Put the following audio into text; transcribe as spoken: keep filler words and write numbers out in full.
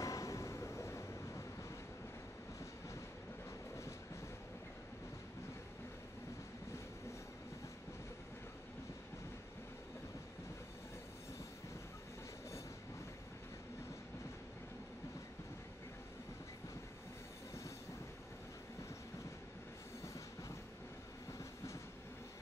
(no speech)